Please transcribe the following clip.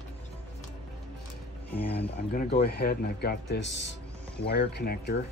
And I'm gonna go ahead and I've got this wire connector.